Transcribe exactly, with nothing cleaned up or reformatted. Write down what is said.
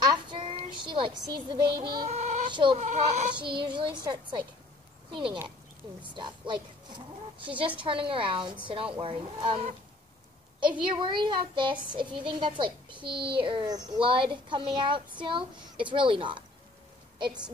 After she like sees the baby, she'll pro- she usually starts like cleaning it and stuff. Like, she's just turning around, so don't worry. Um, if you're worried about this, if you think that's like pee or blood coming out still, it's really not. It's